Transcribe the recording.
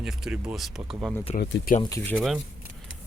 W której było spakowane, trochę tej pianki wziąłem.